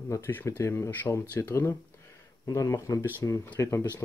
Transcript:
Natürlich mit dem Schraubenzieher drinne. Und dann macht man ein bisschen, dreht man ein bisschen.